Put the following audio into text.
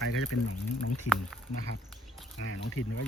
ไปก็จะเป็นหนองถิ่นนะครับ หนองถิ่นก็